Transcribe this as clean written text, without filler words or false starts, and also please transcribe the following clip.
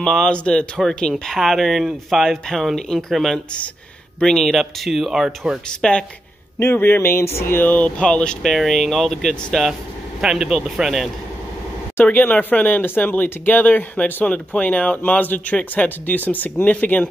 Mazda torquing pattern, 5-pound increments, bringing it up to our torque spec. New rear main seal, polished bearing, all the good stuff. Time to build the front end. So we're getting our front end assembly together, and I just wanted to point out Mazdatrix had to do some significant